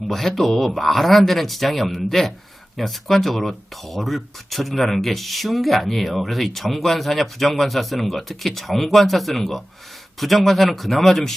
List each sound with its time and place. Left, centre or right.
0.1 s speech: centre